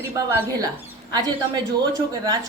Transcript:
બા વાઘેલા. આજે તમે જુઓ છો કે.